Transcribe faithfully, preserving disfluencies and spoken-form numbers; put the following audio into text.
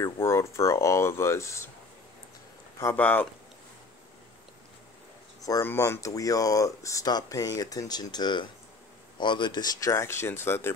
World for all of us. How about for a month we all stop paying attention to all the distractions that they're